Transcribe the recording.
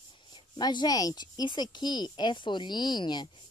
Mas, gente, isso aqui é folhinha.